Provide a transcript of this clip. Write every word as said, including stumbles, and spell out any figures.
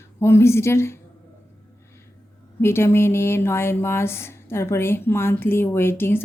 Home ভিজিটের vitamin A নয় মাস, তারপরে monthly ওয়েটিংস।